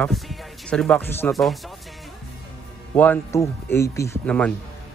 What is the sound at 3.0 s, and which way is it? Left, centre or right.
Speech, centre.